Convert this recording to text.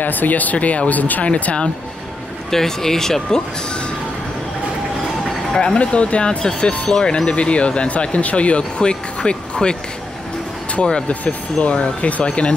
Yeah, so yesterday I was in Chinatown. There's Asia Books. All right, I'm gonna go down to the fifth floor and end the video then, so I can show you a quick, quick, quick tour of the fifth floor, okay, so I can end.